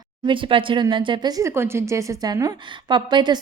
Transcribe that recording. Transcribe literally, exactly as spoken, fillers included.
మిర్చి పచ్చడి ఉందని చెప్పేసి ఇది కొంచెం చేసేసాను. పప్పు అయితే.